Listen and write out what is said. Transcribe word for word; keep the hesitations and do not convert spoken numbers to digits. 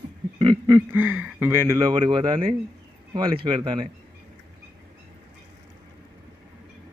బెండు లోపలికి పోతుంది, మళ్ళీ పెడతాను.